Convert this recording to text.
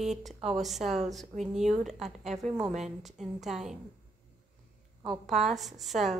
Our cells renewed at every moment in time. Our past selves.